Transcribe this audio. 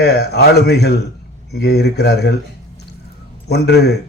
ஆளுமைகள் இங்கே இருக்கிறார்கள். ஒன்று